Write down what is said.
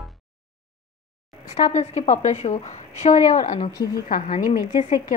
Star plus के popular show शौर्य और अनोखी की कहानी में जैसे कि।